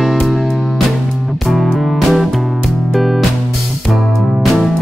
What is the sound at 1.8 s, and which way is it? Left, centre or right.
Music, centre.